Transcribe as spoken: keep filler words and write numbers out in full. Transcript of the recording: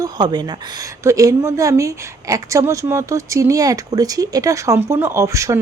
হবে না। তো এর মধ্যে আমি এক চামচ মতো চিনি অ্যাড করেছি, এটা সম্পূর্ণ অপশনাল।